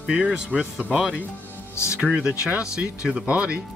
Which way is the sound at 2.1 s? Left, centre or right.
Centre.